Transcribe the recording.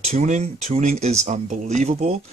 Tuning is unbelievable.